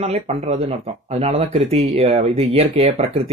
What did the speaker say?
பண்றதுன்னு அர்த்தம். அதனாலதான் கிருதி, இது இயற்கையை பிரகிருதி.